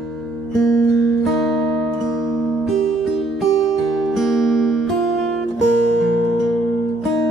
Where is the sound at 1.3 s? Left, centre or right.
Centre.